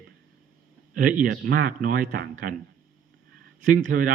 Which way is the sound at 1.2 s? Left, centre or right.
Right.